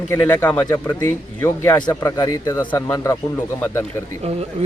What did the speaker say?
केलेल्या कामाच्या प्रती योग्य अशा प्रकारे त्याचा सन्मान राखून लोक मतदान करतील.